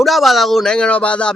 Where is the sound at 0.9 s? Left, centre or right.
Left.